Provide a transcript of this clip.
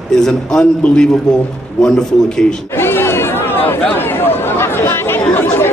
Is an unbelievable, wonderful occasion.